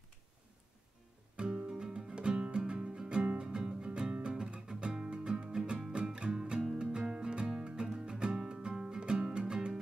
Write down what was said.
(no speech)